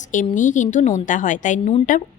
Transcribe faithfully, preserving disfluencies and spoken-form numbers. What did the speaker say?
এমনিই কিন্তু নোনতা হয়, তাই নুনটা।